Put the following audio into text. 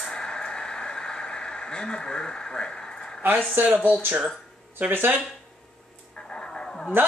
Name a bird of prey. I said a vulture. Survey said?